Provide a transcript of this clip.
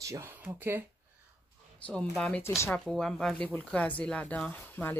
Yo, ok? So, m pa mete chapo a, m pa vle pou l kraze ladan. M ale.